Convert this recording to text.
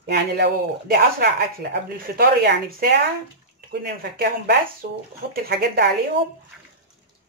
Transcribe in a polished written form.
يعني لو دي أسرع اكله قبل الفطار يعني بساعة، تكوني مفكاهم بس وحطي الحاجات دي عليهم.